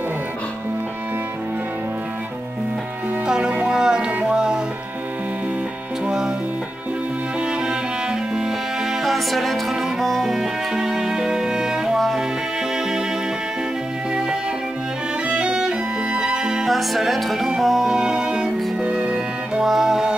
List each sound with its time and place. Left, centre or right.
3.3 s speech: centre
3.6 s music: centre
6.0 s music: centre
7.6 s music: centre
9.0 s music: centre
15.2 s music: centre
16.6 s music: centre; by 19.6 s right
19.6 s music: centre